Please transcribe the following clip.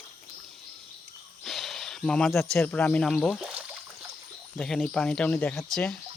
মামা যাচ্ছে, এরপর আমি নামবো। দেখেন এই পানিটা উনি দেখাচ্ছে।